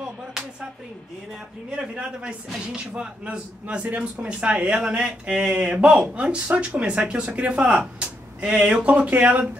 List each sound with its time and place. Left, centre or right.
1.8 s a man's voice: centre